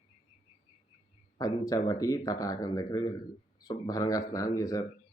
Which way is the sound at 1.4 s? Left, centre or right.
Centre.